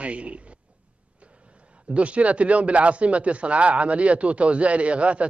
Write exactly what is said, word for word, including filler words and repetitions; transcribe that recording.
دشنت اليوم بالعاصمة صنعاء عملية توزيع الإغاثة.